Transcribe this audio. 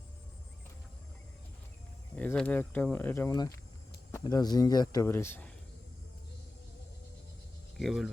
এই জায়গায় একটা, এটা মানে এটা ঝিঙ্গে একটা বেরিয়েছে, কি বলবো।